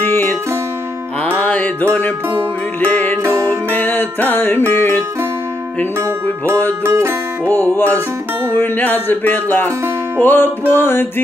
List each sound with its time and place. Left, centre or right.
0.0 s music: left
1.4 s music: left
5.9 s music: right
7.5 s music: left